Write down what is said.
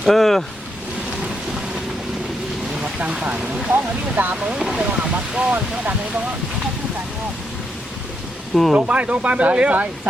เออ วัดกลางป่า ท้องอันนี้มันด่ามึงไปลองหาวัดก้อนเขาด่ามึงต้อง ตรงไปตรงไปไม่ต้องเลี้ยว ซ้าย